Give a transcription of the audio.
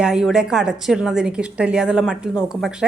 ഇവിടെയൊക്കെ അടച്ചിടുന്നത് എനിക്കിഷ്ടമില്ല എന്നുള്ള മട്ടിൽ നോക്കും. പക്ഷേ.